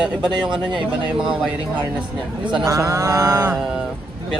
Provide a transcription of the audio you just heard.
Iba na yung ano niya, iba na yung mga wiring harness niya. Isa na siyang.